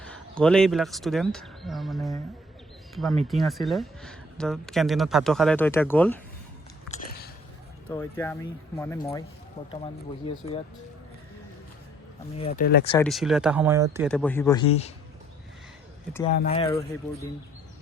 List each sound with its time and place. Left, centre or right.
0.0 s speech: centre
6.9 s a sound: left
7.9 s speech: centre
12.4 s speech: centre
13.1 s speech: centre
16.3 s speech: centre